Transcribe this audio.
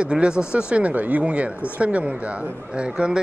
늘려서 쓸 수 있는 거예요. 이공계는. 그렇죠. 스템 전공자. 네, 그런데.